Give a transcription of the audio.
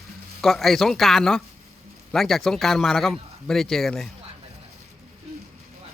ก็ไอ้สงกรานต์เนาะ หลังจากสงกรานต์มาแล้วก็ไม่ได้เจอกันเลย